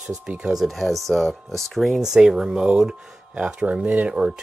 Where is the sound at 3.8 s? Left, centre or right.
Right.